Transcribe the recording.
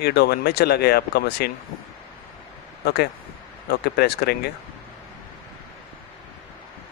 ये डोमेन में चला गया आपका machine. Okay okay press करेंगे।